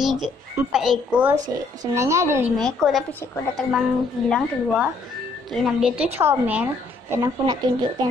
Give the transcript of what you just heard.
Tiga, empat ekor. Sebenarnya ada lima ekor, tapi seekor dah terbang hilang keluar. Okay, nama dia tu Comel. Dan aku nak tunjukkan.